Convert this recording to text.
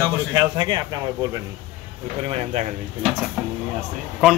খেয়াল থাকে আপনি আমাকে বলবেন, ওই পরিমাণে আমি দেখা যাবে। আচ্ছা, মুরগি আছে।